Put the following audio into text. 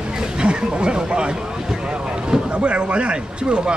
500来，六尾来500啥？7尾500。